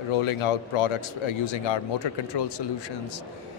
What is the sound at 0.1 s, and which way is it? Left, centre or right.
Speech, left.